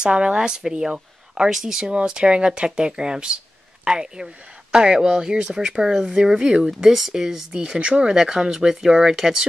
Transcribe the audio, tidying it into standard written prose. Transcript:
Saw my last video, RC Sumo is tearing up Technic ramps. Alright, here we go. Alright, well, here's the first part of the review. This is the controller that comes with your RedCat.